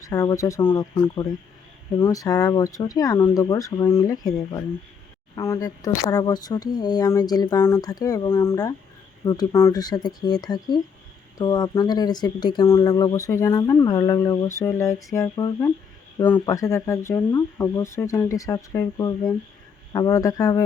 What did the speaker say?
সারা বছর সংরক্ষণ করে এবং সারা বছরই আনন্দ করে সবাই মিলে খেতে পারেন। আমাদের তো সারা বছরই এই আমের জেলি বানানো থাকে এবং আমরা রুটি পাউরুটির সাথে খেয়ে থাকি। তো আপনাদের এই রেসিপিটি কেমন লাগলো অবশ্যই জানাবেন। ভালো লাগলে অবশ্যই লাইক, শেয়ার করবেন এবং পাশে থাকার জন্য অবশ্যই চ্যানেলটি সাবস্ক্রাইব করবেন। আবারও দেখা হবে।